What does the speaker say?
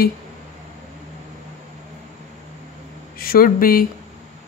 Should be.